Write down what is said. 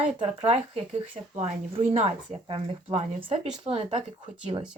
Крах якихось планів, руйнація певних планів. Все пішло не так, як хотілося.